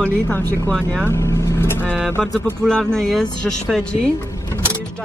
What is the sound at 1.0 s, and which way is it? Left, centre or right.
Vehicle, left.